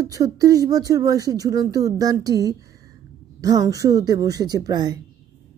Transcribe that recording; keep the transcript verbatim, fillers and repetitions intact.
ছত্রিশ বছর বয়সী ঝুলন্ত উদ্যানটি ধ্বংস হতে বসেছে প্রায়।